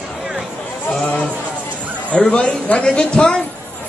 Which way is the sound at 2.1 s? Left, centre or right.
Left.